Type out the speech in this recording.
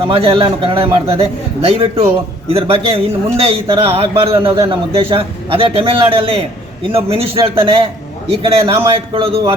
ಸಮಾಜ ಎಲ್ಲನೂ ಕನ್ನಡ ಮಾಡ್ತಾ ಇದೆ. ದಯವಿಟ್ಟು ಇದ್ರ ಬಗ್ಗೆ ಇನ್ನು ಮುಂದೆ ಈ ಥರ ಆಗಬಾರ್ದು ಅನ್ನೋದೇ ನಮ್ಮ ಉದ್ದೇಶ. ಅದೇ ತಮಿಳ್ನಾಡಲ್ಲಿ ಇನ್ನೊಬ್ಬ ಮಿನಿಸ್ಟರ್ ಹೇಳ್ತಾನೆ, ಈ ಕಡೆ ನಾಮ ಇಟ್ಕೊಳ್ಳೋದು.